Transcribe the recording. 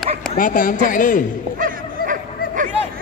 38 chạy đi.